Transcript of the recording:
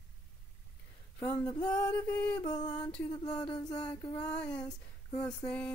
From the blood of Abel unto the blood of Zacharias, who was slain.